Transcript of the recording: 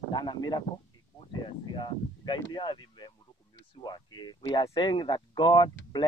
Done a miracle. Kwoou twĩasya Ngai nĩathime mũthũkũmi ũsu wake. We are saying that God bless.